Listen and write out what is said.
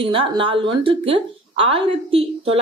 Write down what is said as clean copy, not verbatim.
நாள் ஒன்றுக்கு 1900.